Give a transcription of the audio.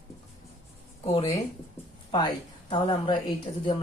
করে পাই। তাহলে আমরা এইটা যদি আমরা